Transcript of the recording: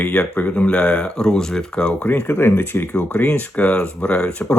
Як повідомляє розвідка українська, та й не тільки українська, збираються.